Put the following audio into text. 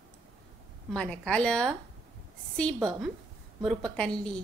Manakala sebum merupakan lilin.